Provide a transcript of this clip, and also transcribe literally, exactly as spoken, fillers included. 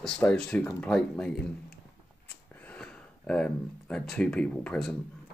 A stage two complaint meeting. Um, had two people present.